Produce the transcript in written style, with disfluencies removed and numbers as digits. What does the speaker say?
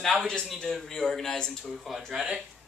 Now we just need to reorganize into a quadratic.